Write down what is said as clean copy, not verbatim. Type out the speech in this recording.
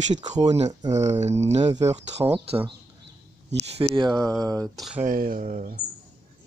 Coucher de Crosne, 9h30. Il fait très.